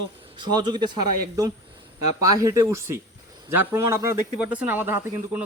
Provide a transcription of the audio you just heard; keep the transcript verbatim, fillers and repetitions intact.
সহযোগিতা ছাড়া একদম আহ, পা হেঁটে উঠছি, যার প্রমাণ আপনারা দেখতে পারতেছেন আমাদের হাতে কিন্তু কোনো।